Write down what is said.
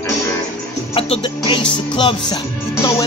I throw the ace of clubs, you throw it.